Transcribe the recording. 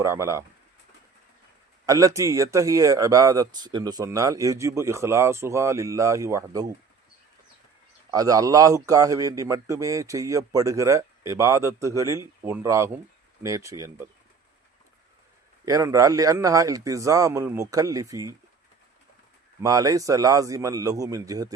ஒரு அமலாகும். அல்லத்தி எத்தகைய இபாதத் என்று சொன்னால், எஜிபு இஹ்லாசுஹா லில்லாஹி வஹ்தஹு, அது அல்லாஹுக்காக வேண்டி மட்டுமே செய்யப்படுகிற இபாதத்துகளில் ஒன்றாகும் நேற்று என்பது. ஏனென்றால் லிஅன்னஹா இல்திசாமுல் முகல்லிஃபி மா லைஸ லாசிமன் லஹு மின் ஜிஹத்தி.